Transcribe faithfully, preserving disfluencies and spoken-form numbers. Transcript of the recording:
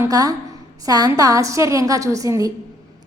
శాంత ఆశ్చర్యంగా చూసింది.